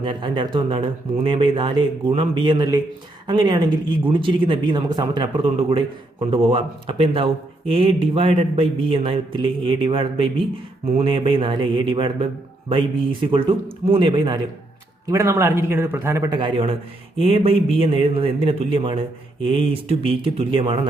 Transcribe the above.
പറഞ്ഞാൽ അതിന്റെ അർത്ഥം എന്താണ്? 3/4 ഗുണം ബി എന്നല്ലേ? അങ്ങനെയാണെങ്കിൽ ഈ ഗുണിച്ചിരിക്കുന്ന ബി നമുക്ക് സമത്തിനപ്പുറത്തുകൊണ്ട് കൂടെ കൊണ്ടുപോവാം. അപ്പോൾ എന്താവും? A divided by B എന്നാകത്തില്ലേ? A divided by B 3/4. A divided by B is equal to 3/4. ഇവിടെ നമ്മൾ അറിഞ്ഞിരിക്കേണ്ട ഒരു പ്രധാനപ്പെട്ട കാര്യമാണ്, A by B എന്ന് എഴുതുന്നത് എന്തിന് തുല്യമാണ്? A is to ബിക്ക് തുല്യമാണെന്ന്.